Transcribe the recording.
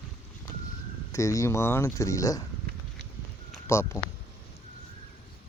தெரியுமான்னு தெரியல, பார்ப்போம்.